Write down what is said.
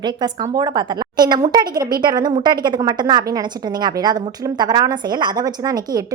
Breakfast காம்போட பார்த்துடலாம். இந்த முட்டை அடிக்கிற பீட்டர் வந்து முட்டை அடிக்கிறதுக்கு மட்டும்தான் அப்படின்னு நினச்சிட்டு இருந்தீங்க அப்படின்னா அது முற்றிலும் தவறான செயல். அதை வச்சு தான் இன்னைக்கு 8